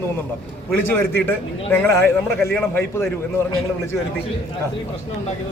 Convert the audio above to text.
തോന്നുന്നുണ്ടോ? വിളിച്ചു വരുത്തിയിട്ട് ഞങ്ങളെ നമ്മുടെ കല്യാണം ഹൈപ്പ് തരൂ എന്ന് പറഞ്ഞ് ഞങ്ങൾ വിളിച്ചു വരുത്തി.